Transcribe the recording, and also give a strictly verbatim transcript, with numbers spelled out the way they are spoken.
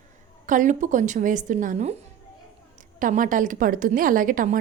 కళ్ళుప్పు కొంచెం వేస్తున్నాను, టమాటాలకి పడుతుంది. అలాగే టమాటా.